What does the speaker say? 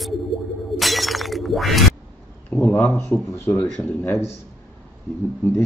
Olá, eu sou o professor Alexandre Neves e